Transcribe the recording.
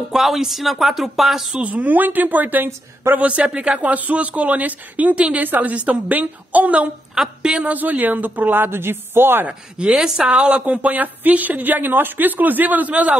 O qual ensina 4 passos muito importantes para você aplicar com as suas colônias e entender se elas estão bem ou não, apenas olhando para o lado de fora. E essa aula acompanha a ficha de diagnóstico exclusiva dos meus alunos.